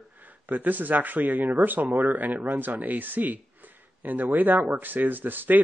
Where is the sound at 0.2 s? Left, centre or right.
Right.